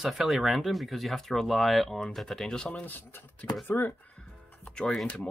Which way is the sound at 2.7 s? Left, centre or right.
Left.